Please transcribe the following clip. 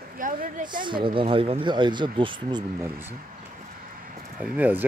Yavru ördekler Sıradan hayvan değil, ayrıca dostumuz bunlar bizim. Hani ne yazacak?